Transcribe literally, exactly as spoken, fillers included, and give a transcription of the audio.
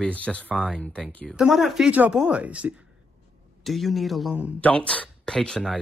Is just fine, thank you. Then why not feed your boys? Do you need a loan? Don't patronize.